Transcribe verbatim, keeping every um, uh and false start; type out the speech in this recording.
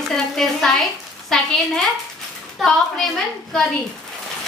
इसे रखते हैं साइड। सेकेंड है टॉप रेमन करी।